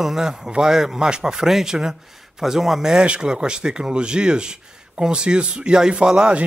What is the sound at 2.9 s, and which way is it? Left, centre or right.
Speech, right.